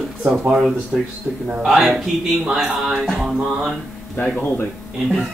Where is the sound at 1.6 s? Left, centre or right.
Centre.